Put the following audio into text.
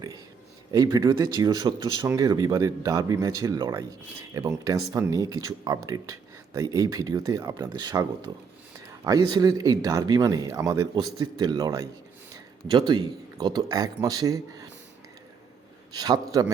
এই ভিডিওতে চিরশত্রুর সঙ্গে রবিবারের ডার্বি ম্যাচের লড়াই এবং ট্রান্সফার নিয়ে কিছু আপডেট, তাই এই ভিডিওতে আপনাদের স্বাগত। আইএসএলের এই ডার্বি মানে আমাদের অস্তিত্বের লড়াই। যতই গত এক মাসে 7টা।